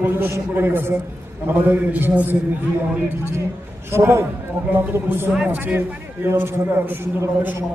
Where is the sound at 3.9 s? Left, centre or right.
Right.